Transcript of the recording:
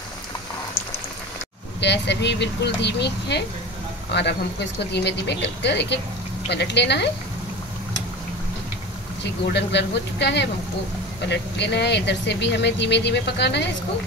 Gas अभी बिल्कुल धीमी है और अब हमको इसको धीमे धीमे कर कर एक एक पलट लेना है। जी गोल्डन कलर हो चुका है, अब हमको पलट लेना है। इधर से भी हमें धीमे धीमे पकाना है इसको।